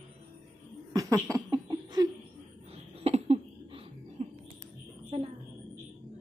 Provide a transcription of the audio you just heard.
Sana.